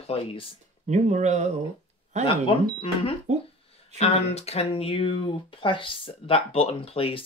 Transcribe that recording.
Please. Numeral That one. Mm-hmm. Ooh, and can you press that button, please,